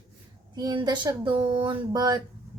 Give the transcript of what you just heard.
3.2 भत.